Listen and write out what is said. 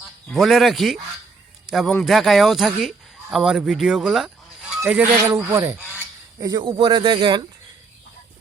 বলে রাখি এবং দেখায়ও থাকি আমার ভিডিওগুলা। এই যে দেখেন উপরে, এই যে উপরে দেখেন।